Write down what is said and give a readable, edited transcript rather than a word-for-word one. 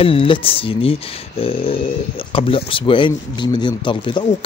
حلت يعني قبل أسبوعين بمدينة الدار البيضاء.